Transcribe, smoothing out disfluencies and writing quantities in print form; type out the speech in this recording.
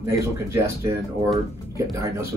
Nasal congestion or get diagnosed with